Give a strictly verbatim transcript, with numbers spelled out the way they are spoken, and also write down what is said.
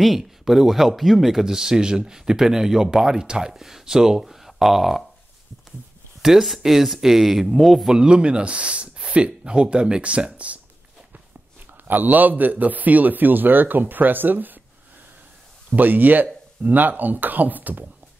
Me, but it will help you make a decision depending on your body type. So uh, this is a more voluminous fit. I hope that makes sense. I love the, the feel. It feels very compressive, but yet not uncomfortable.